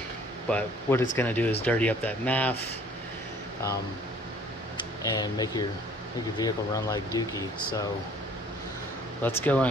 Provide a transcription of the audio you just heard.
But what it's going to do is dirty up that MAF and make your vehicle run like dookie. So let's go.